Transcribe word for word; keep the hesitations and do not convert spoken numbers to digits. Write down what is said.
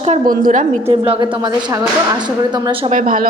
নমস্কার বন্ধুরা, মিতের ব্লগে তোমাদের স্বাগত। আশা করি তোমরা সবাই ভালো।